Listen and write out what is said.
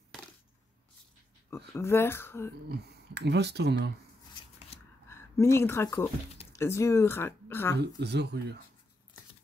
Vert. Vostorna. Minidraco. Zura. Zorua.